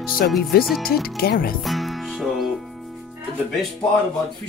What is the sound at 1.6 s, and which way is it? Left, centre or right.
Music, centre.